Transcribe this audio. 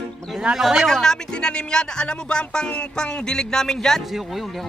Magnanakaw kayo. Tagal namin tinanim yan. Alam mo ba ang pangdilig namin dyan? Sa'yo kuya, hindi ako.